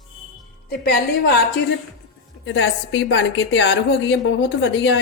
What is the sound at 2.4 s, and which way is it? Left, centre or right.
Speech, left.